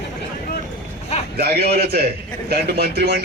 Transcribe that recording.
जागेवरच आहे, कारण तो मंत्रिमंडळ.